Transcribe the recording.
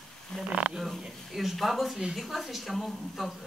Iš babos leidyklos, reiškia, mum toks.